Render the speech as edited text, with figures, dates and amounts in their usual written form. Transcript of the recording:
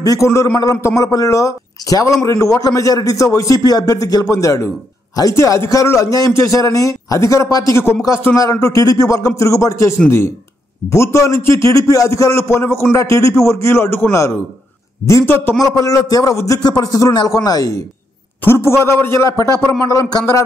బీకొండూరు మండలం తుమ్మలపల్లిలో కేవలం 2 ఓట్ల మెజారిటీతో వైసీపీ అభ్యర్థి గెలుపొందాడు. అయితే అధికారులు అన్యాయం చేశారని, అధికార పార్టీకి కొమ్ము కాస్తున్నారంటూ టీడీపీ వర్గం తిరుగుబాటు చేసింది. బూత్లో నుంచి టీడీపీ అధికారులు పోనివ్వకుండా టీడీపీ వర్గీయులు అడ్డుకున్నారు. దీంతో తుమ్మలపల్లిలో తీవ్ర ఉద్రిక్త పరిస్థితులు నెలకొన్నాయి. తూర్పుగోదావరి జిల్లా పిఠాపురం మండలం కందరాడ.